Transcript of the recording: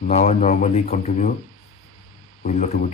Now I normally continue with Lottomatica.